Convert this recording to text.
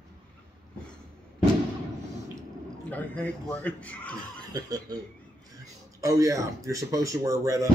I hate grapes. Oh yeah, you're supposed to wear red.